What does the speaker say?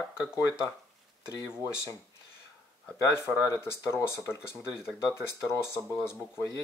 Какой-то 3.8. Опять Ferrari Testarossa. Только смотрите, тогда Testarossa было с буквой Е,